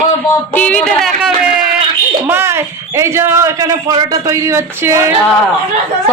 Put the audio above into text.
টিভিতে দেখাবে। মা, এই যে এখানে পরোটা তৈরি হচ্ছে।